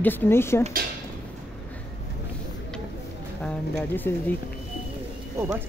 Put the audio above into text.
Destination, and this is the